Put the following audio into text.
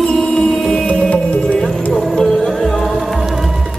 เสียงปรบมือครับพี่น้อง